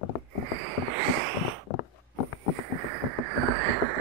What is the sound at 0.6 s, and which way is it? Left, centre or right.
Frog, right.